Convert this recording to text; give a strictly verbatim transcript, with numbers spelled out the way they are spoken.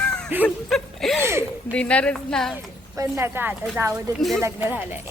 देणारच ना. पण नका आता, जाऊ दे, तुझं लग्न झालंय.